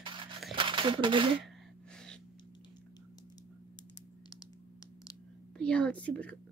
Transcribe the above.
So put them in there. But yeah, let's see what.